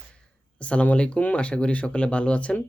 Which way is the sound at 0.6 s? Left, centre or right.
Left.